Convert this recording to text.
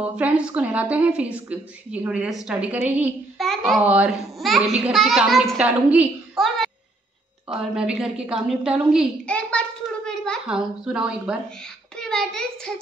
Friends इसको नहलाते हैं, फिर ये थोड़ी देर स्टडी करेगी और मैं भी घर के काम निपटा लूँगी। और मैं भी घर के काम निपटा लूँगी। एक बार सुनो मेरी बात। हाँ सुनाओ एक बार। फिर मैंने।